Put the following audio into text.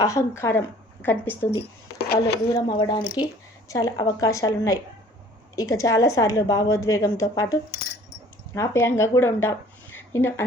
అహంకారం కనిపిస్తుంది. వాళ్ళు దూరం అవ్వడానికి చాలా అవకాశాలు ఉన్నాయి. ఇక చాలాసార్లు భావోద్వేగంతో పాటు ఆప్యాయంగా కూడా ఉంటావు. నిన్ను.